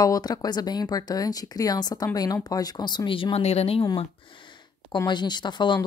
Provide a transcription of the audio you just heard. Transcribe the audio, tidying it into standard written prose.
A outra coisa bem importante, criança também não pode consumir de maneira nenhuma. Como a gente está falando